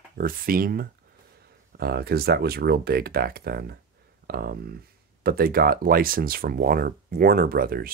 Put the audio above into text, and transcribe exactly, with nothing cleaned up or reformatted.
or theme, because uh, that was real big back then. Um, but they got licensed from Warner, Warner Brothers.